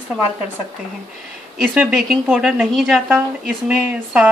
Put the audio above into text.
इस्तेमाल कर सकते हैं। इसमें बेकिंग पाउडर नहीं जाता, इसमें।